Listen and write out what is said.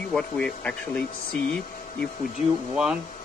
What we actually see if we do one